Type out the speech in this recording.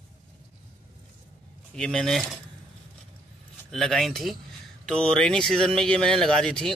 ये मैंने लगाई थी, तो रेनी सीज़न में ये मैंने लगा दी थी।